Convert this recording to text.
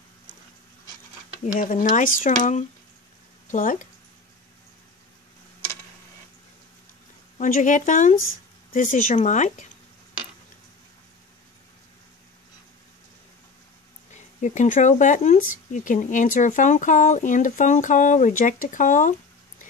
You have a nice strong plug. On your headphones, this is your mic. Your control buttons, you can answer a phone call, end a phone call, reject a call.